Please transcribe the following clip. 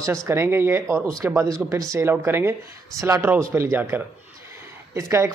Process करेंगे ये और उसके बाद इसको फिर सेल आउट करेंगे स्लाटर हाउस पे ले जाकर। इसका एक।